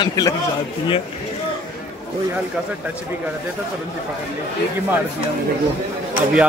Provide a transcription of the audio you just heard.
लग जाती है। कोई हल्का सा टच भी कर दे तो तुरंत ही पकड़ लेती है कि मार दिया मेरे को। अभी।